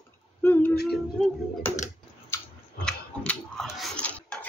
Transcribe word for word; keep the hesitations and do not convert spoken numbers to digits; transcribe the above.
맛있겠는데?